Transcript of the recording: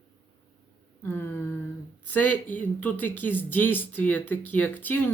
Це тут якісь действия такі активні.